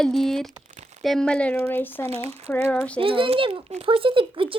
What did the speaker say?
Dembele, Leroy Sané, Leroy Sané. Biraz önce poşeti gıcık.